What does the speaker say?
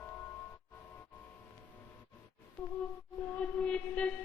Господь мій.